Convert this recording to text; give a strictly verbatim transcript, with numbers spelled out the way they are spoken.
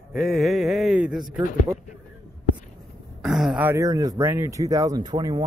Hey, hey, hey, this is Kurt the Book out here in this brand new two thousand twenty-one.